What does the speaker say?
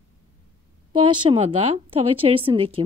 Bu aşamada tava içerisindeki